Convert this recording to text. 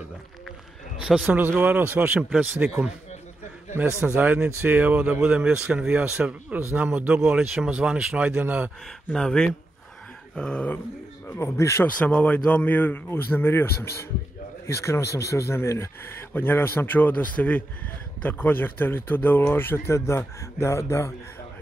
Sad sam razgovarao s vašim predsednikom mesne zajednice i evo, da budem iskren, vi i ja se znamo dugo, ali ćemo zvanično, ajde na vi. Obišao sam ovaj dom i uznemirio sam se. Iskreno sam se uznemirio. Od njega sam čuo da ste vi takođe hteli tu da uložite, da.